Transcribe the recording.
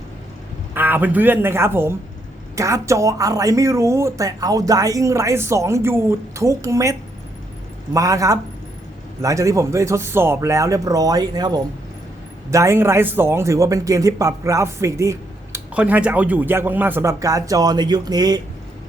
เพื่อนๆนะครับผม การ์ดจออะไรไม่รู้แต่เอา Dying Light 2 อยู่ทุกเม็ด มาครับ หลังจากที่ผมได้ทดสอบแล้วเรียบร้อยนะครับผม Dying Light 2 ถือว่าเป็นเกมที่ปรับกราฟิกที่ค่อนข้างจะเอาอยู่ยากมากๆสำหรับการ์ดจอในยุคนี้